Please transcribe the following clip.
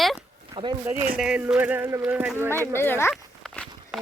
അപ്പൊ എന്താ ചെയ്യണ്ടേ എന്ന് നമ്മൾ ഹനുമാന്റെ ഇവിടെ.